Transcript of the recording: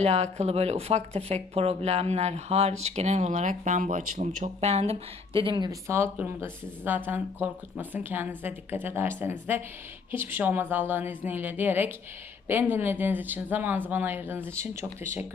Alakalı böyle ufak tefek problemler hariç genel olarak ben bu açılımı çok beğendim. Dediğim gibi sağlık durumu da sizi zaten korkutmasın. Kendinize dikkat ederseniz de hiçbir şey olmaz Allah'ın izniyle diyerek beni dinlediğiniz için, zamanınızı bana ayırdığınız için çok teşekkür